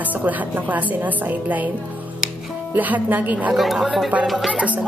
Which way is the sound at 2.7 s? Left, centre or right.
Right.